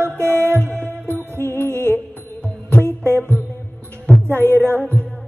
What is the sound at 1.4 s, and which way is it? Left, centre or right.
Music, left.